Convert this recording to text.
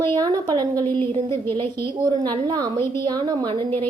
பலன்களில் இருந்து விலகி ஒரு நல்ல அமைதியான மனநிறை.